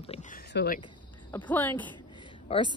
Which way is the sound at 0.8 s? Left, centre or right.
Centre.